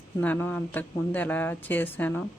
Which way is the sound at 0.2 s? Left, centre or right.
Centre.